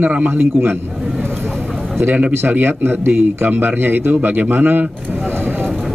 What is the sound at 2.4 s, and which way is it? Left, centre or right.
A man's voice, right.